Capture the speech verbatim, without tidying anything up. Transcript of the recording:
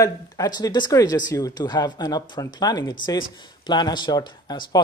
That actually discourages you to have an upfront planning. It says plan as short as possible.